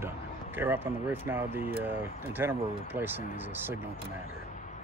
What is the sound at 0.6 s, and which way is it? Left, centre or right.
Speech, centre.